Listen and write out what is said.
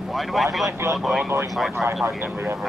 Why do I feel like we're all going more try hard than we ever?